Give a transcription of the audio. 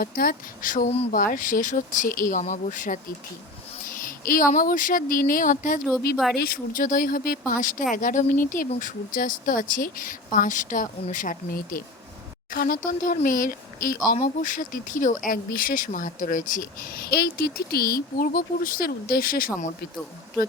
অর্থাৎ সোমবার শেষ হচ্ছে এই অমাবস্যা তিথি। এই অমাবস্যার দিনে অর্থাৎ রবিবারে সূর্যোদয় হবে 5টা 11 মিনিটে এবং সূর্যাস্ত আছে 5টা 59 মিনিটে। সনাতন ধর্মের এই অমাবস্যা তিথিরও এক বিশেষ মাহাত্ম্য রয়েছে। এই তিথিটি পূর্বপুরুষদের উদ্দেশ্যে সমর্পিত।